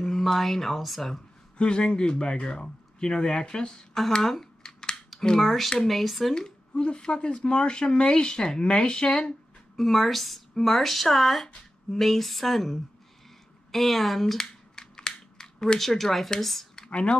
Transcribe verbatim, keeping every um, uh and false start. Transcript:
Mine also. Who's in Goodbye Girl? Do you know the actress? Uh-huh. Who? Marsha Mason. Who the fuck is Marsha Mason? Mason? Mar- Marsha Mason. And Richard Dreyfuss. I know.